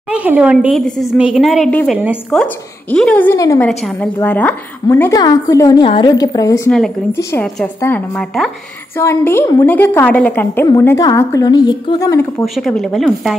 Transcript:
Hi hello అండి, this is మేఘనా Reddy, wellness coach. ఈరోజు నేను మన ఛానల్ ద్వారా మునగ ఆకులోని ఆరోగ్య ప్రయోజనాల గురించి షేర్ చేస్తాను అనమాట. సో అండి, మునగ కాడల కంటే మునగ ఆకులోని ఎక్కువగా మనకు పోషక విలువలు ఉంటాయి.